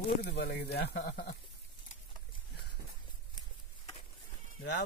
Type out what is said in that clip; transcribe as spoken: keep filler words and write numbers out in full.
ஊருது பழகுதா.